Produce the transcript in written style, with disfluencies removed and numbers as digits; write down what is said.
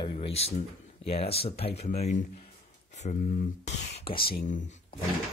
Very recent. Yeah, that's the Papermoon from, guessing, late